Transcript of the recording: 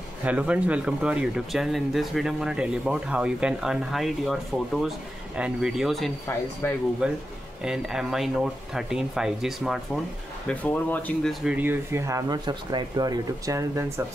Hello friends, welcome to our YouTube channel. In this video I'm going to tell you about how you can unhide your photos and videos in Files by Google in Mi Note 13 5G smartphone. Before watching this video, if you have not subscribed to our YouTube channel, then subscribe.